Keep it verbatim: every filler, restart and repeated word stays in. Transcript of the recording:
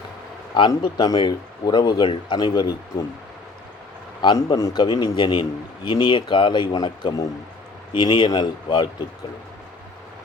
அன்பு தமிழ் உறவுகள் அனைவருக்கும் அன்பன் கவிநெஞ்சனின் இனிய காலை வணக்கமும் இனிய நல் வாழ்த்துக்களும்.